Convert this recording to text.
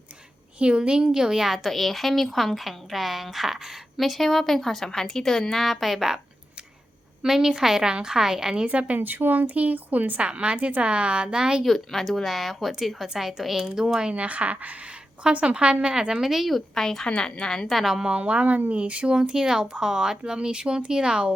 Healing เยียวยาตัวเองให้มีความแข็งแรงค่ะ ไม่ใช่ว่าเป็นความสัมพันธ์ที่เดินหน้าไปแบบ ไม่มีใครรั้งใคร อันนี้จะเป็นช่วงที่คุณสามารถที่จะได้หยุดมาดูแลหัวจิตหัวใจตัวเองด้วยนะคะ ความสัมพันธ์มันอาจจะไม่ได้หยุดไปขนาดนั้น แต่เรามองว่ามันมีช่วงที่เรา pause แล้วมีช่วงที่เรา